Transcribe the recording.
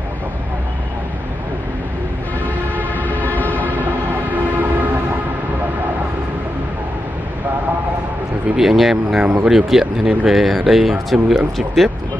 Quý vị anh em nào mà có điều kiện thì nên về đây chiêm ngưỡng trực tiếp.